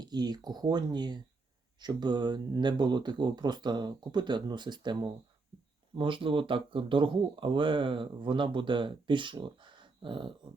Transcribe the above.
І кухонні, щоб не було такого просто купити одну систему. Можливо, так дорогу, але вона буде більш.